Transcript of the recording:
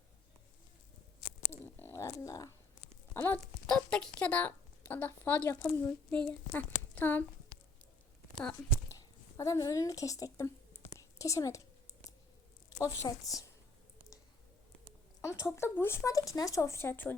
Allah. Ama 4 dakikada Allah faul yapamıyorum. Ne ya? Heh, tamam. Tamam. Adam önünü kesecektim. Kesemedim. Offside. Ama topla buluşmadı ki, nasıl offside oluyor?